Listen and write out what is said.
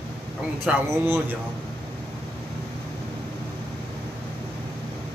I'm gonna try one more, y'all.